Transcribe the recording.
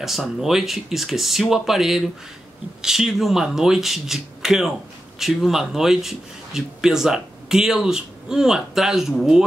Essa noite esqueci o aparelho e tive uma noite de cão. Tive uma noite de pesadelos, um atrás do